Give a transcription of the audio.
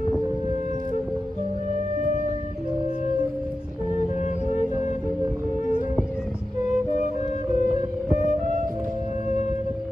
(no speech)